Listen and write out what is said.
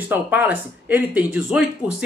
Crystal Palace, ele tem 18%